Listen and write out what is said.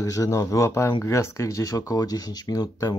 Także no, wyłapałem gwiazdkę gdzieś około 10 minut temu.